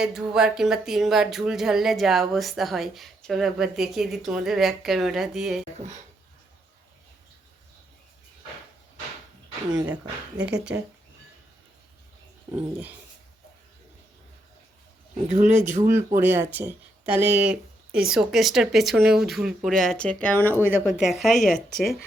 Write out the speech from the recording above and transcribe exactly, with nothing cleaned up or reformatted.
দুবার কিংবা তিনবার ঝুল ঝাড়লে যা অবস্থা হয়। চলো একবার দেখিয়ে দিই তোমাদের ব্যাক ক্যামেরা দিয়ে। দেখো, দেখো, দেখেছ, ঝুলে ঝুল পড়ে আছে। তাহলে এই শোকেসটার পেছনেও ঝুল পড়ে আছে, কেননা ওই দেখো দেখাই যাচ্ছে।